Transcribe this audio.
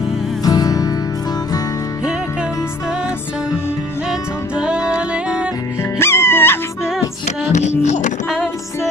Here comes the sun, little darling. Here comes the sun. I say.